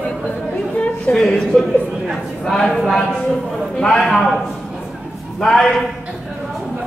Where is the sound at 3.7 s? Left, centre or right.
Centre.